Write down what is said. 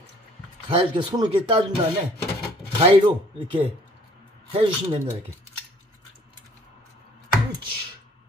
가위 이렇게 손으로 이렇게 따준 다음에 가위로 이렇게 해주시면 됩니다. 이렇게. 그렇지.